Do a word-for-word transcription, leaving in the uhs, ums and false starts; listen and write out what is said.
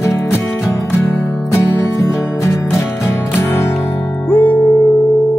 (no speech)